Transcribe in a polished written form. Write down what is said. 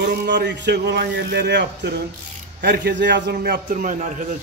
Yorumları yüksek olan yerlere yaptırın. Herkese yazılım yaptırmayın arkadaşlar.